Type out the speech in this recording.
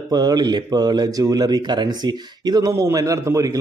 പേളില്ലേ, pearl, jewellery, currency, ഇതൊന്നും movement നടത്തുമ്പോൾ ഒരിക്കലും.